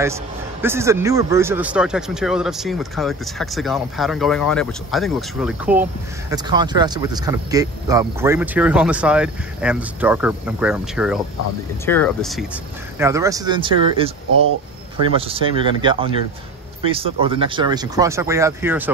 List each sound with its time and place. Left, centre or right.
0.0 s speech: centre